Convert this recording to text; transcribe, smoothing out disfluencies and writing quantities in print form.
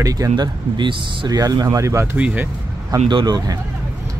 गाड़ी के अंदर 20 रियाल में हमारी बात हुई है, हम दो लोग हैं।